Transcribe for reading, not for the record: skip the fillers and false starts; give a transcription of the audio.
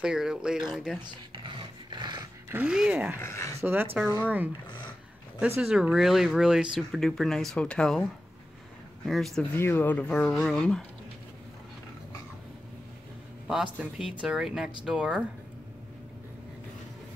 Figure it out later, I guess. Yeah, so that's our room. This is a really, really super duper nice hotel. Here's the view out of our room. Boston Pizza right next door.